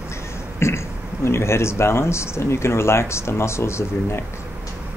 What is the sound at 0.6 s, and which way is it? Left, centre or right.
Speech, left.